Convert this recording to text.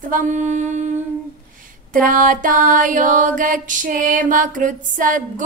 त्राता योगक्षेमकृत्सद्गुणो।